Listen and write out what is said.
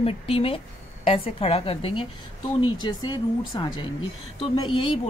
मिट्टी में ऐसे खड़ा कर देंगे तो नीचे से रूट्स आ जाएंगी। तो मैं यही बोल।